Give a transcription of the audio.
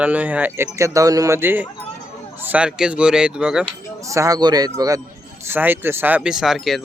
मित्रांनो, ह्या एकाच दावणीमध्ये सारखेच गोरे आहेत बघा. सहा गोरे आहेत बघा. सहा इथले सहा बी सारखे आहेत.